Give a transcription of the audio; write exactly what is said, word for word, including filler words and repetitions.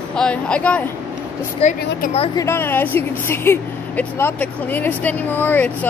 Uh, I got the scraping with the marker done, and as you can see, it's not the cleanest anymore. It's